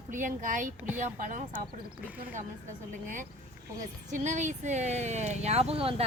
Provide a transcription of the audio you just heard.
புளியங்காய் புளியாம்பழம் சாப்பிட்றது பிடிக்கும்னு கமெண்ட்ஸில் சொல்லுங்கள். உங்கள் சின்ன வயசு ஞாபகம் வந்த.